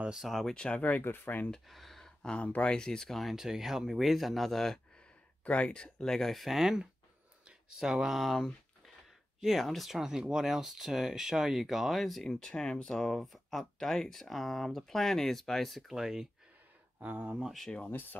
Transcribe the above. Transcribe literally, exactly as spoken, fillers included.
Other side, which our very good friend um, Brace is going to help me with, another great Lego fan. So um, yeah, I'm just trying to think what else to show you guys in terms of update. Um, the plan is basically, uh, I'm not sure on this side.